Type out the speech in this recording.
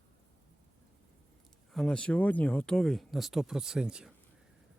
А на сьогодні готовий на 100%.